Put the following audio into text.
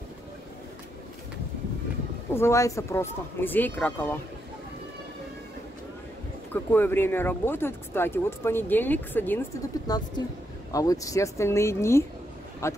Называется просто Музей Кракова. В какое время работают, кстати, вот в понедельник с 11 до 15. А вот все остальные дни от